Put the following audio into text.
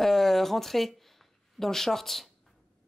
Rentrer dans le short.